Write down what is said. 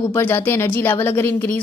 ऊपर जाते हैं, एनर्जी लेवल अगर इंक्रीज।